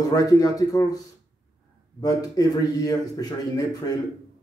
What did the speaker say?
Writing articles, but every year, especially in April,